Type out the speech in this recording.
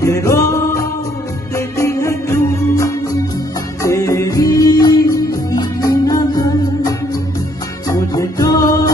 रोक देती है क्यों तेरी नजर मुझे।